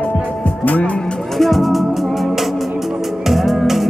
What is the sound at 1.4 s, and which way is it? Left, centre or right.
Music, centre.